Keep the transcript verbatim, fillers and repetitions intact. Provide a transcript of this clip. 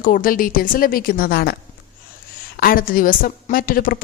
കൂടുതൽ ഡീറ്റെയിൽസ് ലഭിക്കുന്നതാണ്. അടുത്ത ദിവസം മറ്റൊരു.